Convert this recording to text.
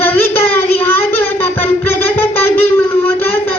26 जानेवारी हा दिवस आपण प्रजासत्ताक दिन म्हणून मोठ्या उत्साहात.